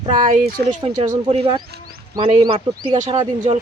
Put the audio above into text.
প্রায় 40-50 জন পরিবার, মানে এই মাঠুর থেকে সারাদিন জল।